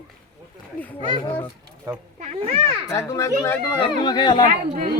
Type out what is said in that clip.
একদম, একদম, একদম, একদম।